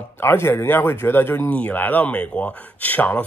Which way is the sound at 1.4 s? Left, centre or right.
Left.